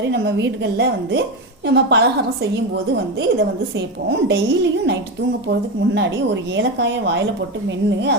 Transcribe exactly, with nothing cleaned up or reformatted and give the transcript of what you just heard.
நம்ம வீடுகளில் வந்து நம்ம பலகாரம் செய்யும்போது வந்து இதை வந்து சேர்ப்போம். டெய்லியும் நைட்டு தூங்க போகிறதுக்கு முன்னாடி ஒரு ஏலக்காயை வாயில் போட்டு மென்று.